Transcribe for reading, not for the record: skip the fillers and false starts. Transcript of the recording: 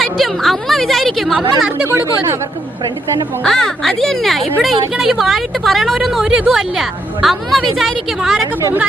പറ്റും, അമ്മ വിചാരിക്കും, അമ്മ നടത്തി കൊടുക്കും അത്. അത് തന്നെ. ഇവിടെ ഇരിക്കണ ഈ വായിട്ട് പറയണവരൊന്നും ഒരു ഇതും അല്ല. അമ്മ വിചാരിക്കും ആരൊക്കെ പൊങ്കാല.